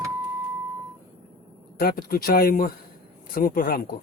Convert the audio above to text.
Та підключаємо саму програмку.